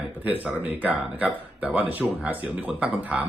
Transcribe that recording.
ประเทศสหรัฐอเมริกานะครับแต่ว่าในช่วงหาเสียงมีคนตั้งคำถาม